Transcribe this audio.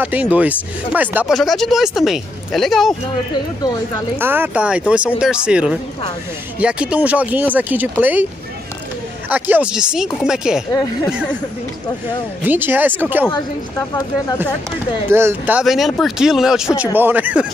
Tem dois. Mas dá pra jogar de dois também. É legal. Não, eu tenho dois, além. Ah, tá. Então esse é um terceiro, né? Em casa. E aqui tem uns joguinhos aqui de play. Aqui é os de 5, como é que é? É, 20 qualquer um. 20 reais qualquer um. A gente tá fazendo até por 10. Tá vendendo por quilo, né? O de futebol, né?